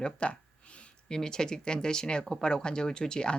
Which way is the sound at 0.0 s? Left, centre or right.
Left.